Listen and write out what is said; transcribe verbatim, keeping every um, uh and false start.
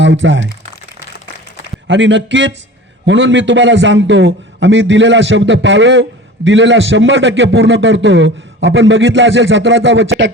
गावचा आहे. आणि नक्कीच म्हणून मी तुम्हाला सांगतो, आम्ही दिलेला शब्द पाळू, दिलेला शंभर टक्के पूर्ण करतो. आपण बघितलं असेल सतराचा.